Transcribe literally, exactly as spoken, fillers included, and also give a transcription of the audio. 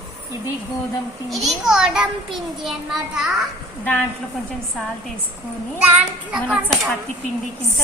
ఇది గోధుమ పిండి. ఇది గోధుమ పిండి అన్నమాట. దాంట్లో కొంచెం సాల్ట్ వేసుకొని దాంట్లో మనం కొంచెం చపాతి పిండి కింద.